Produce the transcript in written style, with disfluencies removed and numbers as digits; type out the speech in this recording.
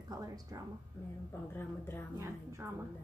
Color is drama. Meron pang drama-drama. Yeah, drama.